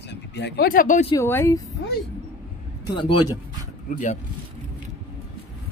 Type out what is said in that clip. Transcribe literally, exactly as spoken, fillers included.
Bibi yake. What about your wife? Sasa ngoja. Rudi hapa.